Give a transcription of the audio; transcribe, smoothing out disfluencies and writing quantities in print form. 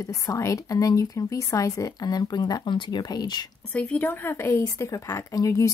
To the side, and then you can resize it and then bring that onto your page. So if you don't have a sticker pack and you're using